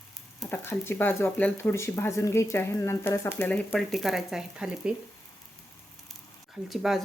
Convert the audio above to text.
आता खालची बाजू आपल्याला थोडीशी भाजून घ्यायची आहे, नंतरच आपल्याला हे पलटी करायचं आहे थालीपीठ. खालची बाजू.